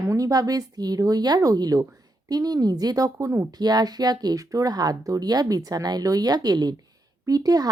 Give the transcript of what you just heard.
এমনিভাবে স্থির হইয়া রহিল। তিনি নিজে তখন উঠিয়া আসিয়া কেষ্টর হাত ধরিয়া বিছানায় লইয়া গেলেন। পিঠে।